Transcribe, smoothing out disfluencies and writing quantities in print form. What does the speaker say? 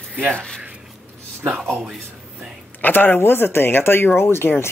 Yeah. It's not always a thing. I thought it was a thing. I thought you were always guaranteed.